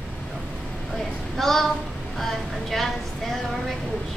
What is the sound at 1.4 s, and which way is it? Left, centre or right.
Speech, centre.